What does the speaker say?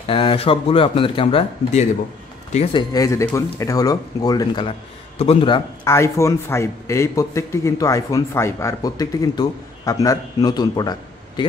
সবগুলো আপনাদেরকে আমরা দিয়ে দেবো, ঠিক আছে। এই যে দেখুন, এটা হলো গোল্ডেন কালার। তো বন্ধুরা, আইফোন 5, এই প্রত্যেকটি কিন্তু আইফোন 5 আর প্রত্যেকটি কিন্তু আপনার নতুন প্রোডাক্ট, ঠিক।